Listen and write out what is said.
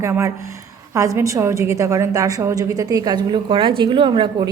আমার হাজব্যান্ড সহযোগিতা করেন, তার সহযোগিতাতে এই কাজগুলো করা, যেগুলো আমরা করি।